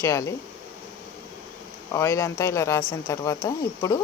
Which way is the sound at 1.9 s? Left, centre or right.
Centre.